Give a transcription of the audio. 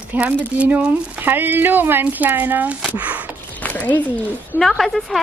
Fernbedienung. Hallo, mein Kleiner. Uff. Crazy. Noch ist es hell.